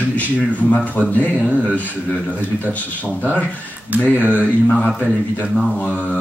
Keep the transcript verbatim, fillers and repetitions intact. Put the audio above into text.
Je, vous m'apprenez hein, le, le résultat de ce sondage, mais euh, il m'en rappelle évidemment. Euh,